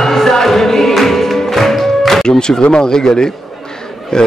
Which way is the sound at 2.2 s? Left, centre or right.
Left.